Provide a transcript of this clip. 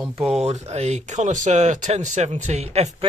On board a Connoisseur 1070 FB.